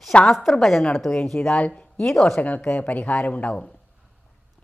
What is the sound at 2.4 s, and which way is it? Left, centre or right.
Speech, left.